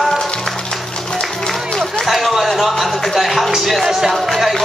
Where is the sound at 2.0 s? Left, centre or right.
Centre.